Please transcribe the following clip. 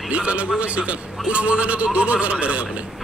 B का अलग होगा, सी का। कुछ लोगों ने तो दोनों फॉर्म भरे अपने।